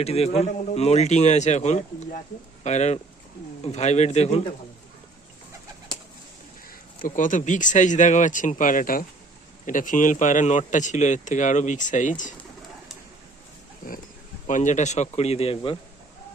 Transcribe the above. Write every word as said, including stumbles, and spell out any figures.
এটি দেখুন, মোল্টিং আছে এখন। পায়রার ভাইব্রেট দেখুন। তো কত বিগ সাইজ দেখা পাচ্ছেন পায়রাটা। এটা ফিমেল পায়রা, নটটা ছিল এর থেকে আরো বিগ সাইজ। পাঞ্জাটা শখ করিয়ে দিই একবার।